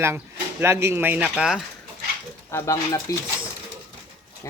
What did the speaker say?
Lang, laging may naka abang na feeds.